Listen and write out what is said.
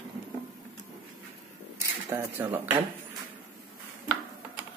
Kita colokkan.